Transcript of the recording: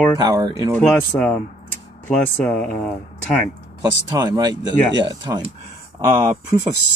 Power in order plus time. Plus time, right? Yeah, time. Proof of